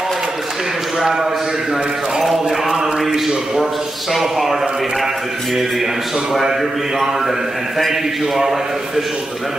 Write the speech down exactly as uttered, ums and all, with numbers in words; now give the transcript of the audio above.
All the distinguished rabbis here tonight, to all the honorees who have worked so hard on behalf of the community. I'm so glad you're being honored, and, and thank you to our elected officials, the members.